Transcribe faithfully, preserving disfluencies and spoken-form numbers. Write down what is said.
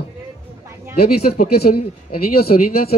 ¿Ya viste por qué se orina? El niño se orina?